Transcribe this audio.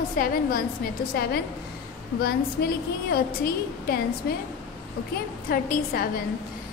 7 once में, तो 7 once में लिखेंगे और 3 टेंस में। ओके, 37।